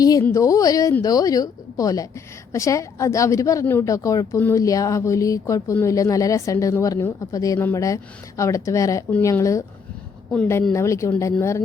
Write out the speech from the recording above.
എന്തോ ഒരു പോലെ. പക്ഷേ അത് അവർ പറഞ്ഞു കേട്ടോ, കുഴപ്പമൊന്നുമില്ല, ആവോലി കുഴപ്പമൊന്നുമില്ല, നല്ല രസമുണ്ടെന്ന് പറഞ്ഞു. അപ്പോൾ അതേ നമ്മുടെ അവിടുത്തെ വേറെ ഞങ്ങൾ ഉണ്ടെന്നെ വിളിക്കും, ഉണ്ടെന്ന് പറഞ്ഞ്.